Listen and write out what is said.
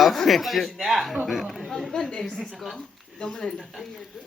గమ్మునండి.